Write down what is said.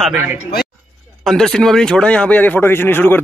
देंगे। अंदर सिनेमा भी नहीं छोड़ा, यहाँ पे आके फोटो खींचनी शुरू कर।